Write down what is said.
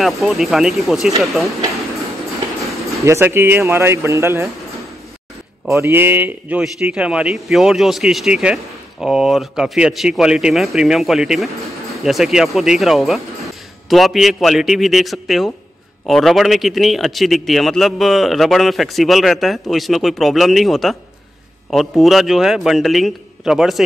आपको दिखाने की कोशिश करता हूँ। जैसा कि ये हमारा एक बंडल है और ये जो स्टिक है हमारी प्योर जो उसकी स्टिक है और काफ़ी अच्छी क्वालिटी में, प्रीमियम क्वालिटी में, जैसा कि आपको दिख रहा होगा। तो आप ये क्वालिटी भी देख सकते हो और रबड़ में कितनी अच्छी दिखती है, मतलब रबड़ में फ्लेक्सिबल रहता है तो इसमें कोई प्रॉब्लम नहीं होता। और पूरा जो है बंडलिंग रबड़ से।